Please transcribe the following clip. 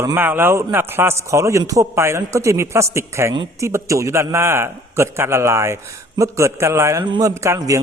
วนมากแล้วหน้าคลัตช์ของรถยนต์ทั่วไปนั้นก็จะมีพลาสติกแข็งที่บรรจุอยู่ด้านหน้าเกิดการละลาย เมื่อเกิดการละลายนั้นเมื่อมีการเหวี่ยง